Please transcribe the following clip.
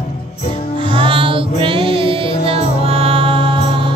How great thou art.